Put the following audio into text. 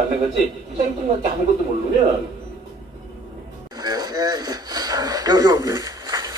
맞는 거지. 생뚱맞게 아무것도 모르면. 예, 여기.